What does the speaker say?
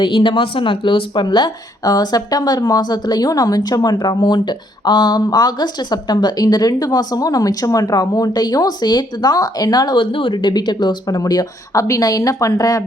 இந்த மாதம் நான் க்ளோஸ் பண்ணல. செப்டம்பர் மாதத்துலையும் நான் மிச்சம் பண்ணுற amount, August September இந்த 2 மாதமும் நான் மிச்சம் பண்ணுற அமௌண்ட்டையும் சேர்த்து தான் என்னால் வந்து ஒரு டெபிட்டை க்ளோஸ் பண்ண முடியும். அப்படி நான் என்ன பண்ணுறேன்?